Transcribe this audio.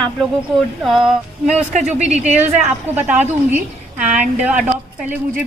आप लोगों को मैं उसका जो भी डिटेल्स है आपको बता दूंगी। एंड अडॉप्ट पहले मुझे।